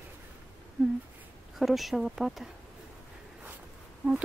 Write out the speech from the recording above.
Хорошая лопата. Вот.